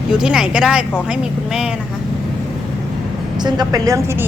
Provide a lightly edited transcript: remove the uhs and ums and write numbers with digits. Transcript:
อยู่ที่ไหนก็ได้ขอให้มีคุณแม่นะคะ ซึ่งก็เป็นเรื่องที่ดี